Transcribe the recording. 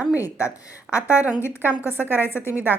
मिळतात. आता रंगीत काम कसं करायचं ते मी.